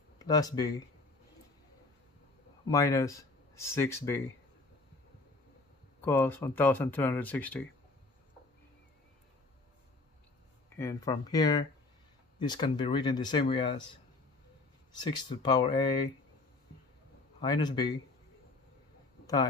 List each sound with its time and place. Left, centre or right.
0.3 s speech: centre
2.7 s speech: centre
5.9 s speech: centre
10.8 s speech: centre
15.0 s speech: centre
17.4 s speech: centre